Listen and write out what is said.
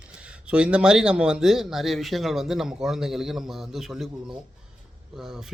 So இந்த மாதிரி நம்ம வந்து நிறைய விஷயங்கள் வந்து நம்ம குழந்தைங்களுக்கு நம்ம வந்து சொல்லிக் கொடுக்கணும்.